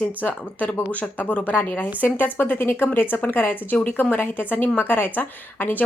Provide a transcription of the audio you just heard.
Inch तर बघू शकता बरोबर आलेलं आहे. सेम त्याच पद्धतीने कमरेचं पण करायचं, जेवढी कमर आहे त्याचा निम्मा करायचा आणि.